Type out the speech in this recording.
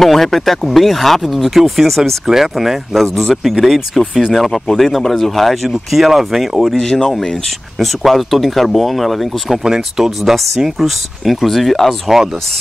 Bom, um repeteco bem rápido do que eu fiz nessa bicicleta, né? Dos upgrades que eu fiz nela para poder ir na Brasil Ride e do que ela vem originalmente. Nesse quadro todo em carbono, ela vem com os componentes todos da Syncros, inclusive as rodas.